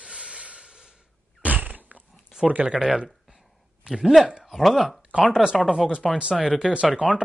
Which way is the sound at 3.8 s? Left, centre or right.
Centre.